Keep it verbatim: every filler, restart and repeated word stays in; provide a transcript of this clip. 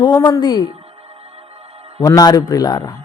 మంది ఉన్నారు ప్రిలారా.